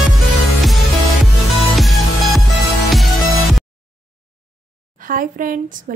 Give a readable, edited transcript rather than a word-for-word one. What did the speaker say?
Hi friends,